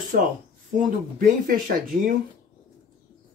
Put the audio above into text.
Pessoal, fundo bem fechadinho.